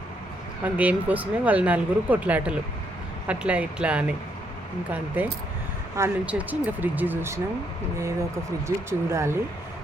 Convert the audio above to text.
ఆ గేమ్ కోసమే వాళ్ళ నలుగురు కొట్లాటలు, అట్లా ఇట్లా అని. ఇంకా అంతే. ఆ నుంచి వచ్చి ఇంకా ఫ్రిడ్జ్ చూసినాం. ఏదో ఒక ఫ్రిడ్జ్ చూడాలి.